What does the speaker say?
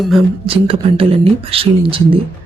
సింహం జింక పంటలన్నీ పరిశీలించింది.